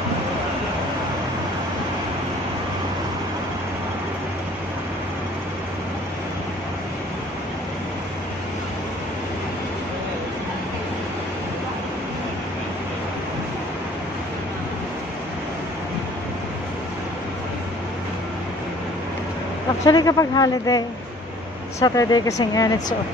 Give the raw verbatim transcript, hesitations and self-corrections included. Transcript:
Actually, kapag holiday, Saturday kasi ngayon, it's off.